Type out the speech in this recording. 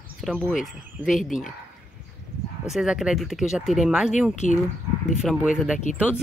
Framboesa, verdinha. Vocês acreditam que eu já tirei mais de 1 quilo de framboesa daqui? Todos